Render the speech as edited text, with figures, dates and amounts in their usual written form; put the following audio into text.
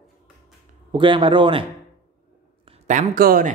Ok, baro này, 8 cơ này.